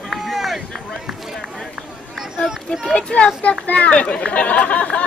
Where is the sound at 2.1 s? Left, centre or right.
Centre.